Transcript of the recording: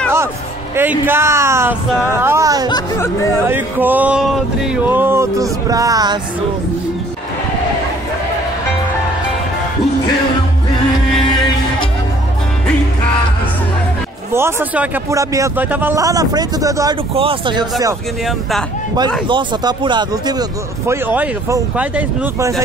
Ó, em casa, ai, encontre outros braços. O que eu não tenho em casa. Nossa senhora, que apuramento. Nós tava lá na frente do Eduardo Costa, gente do céu. Não conseguindo nem andar. Mas, nossa, tá apurado. Não teve, foi, olha, foi quase 10 minutos para sair.